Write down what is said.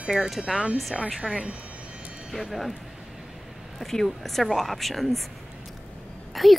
Fair to them, so I try and give several options. Oh, you